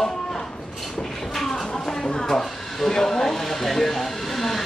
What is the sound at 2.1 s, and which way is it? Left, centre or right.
Speech, left.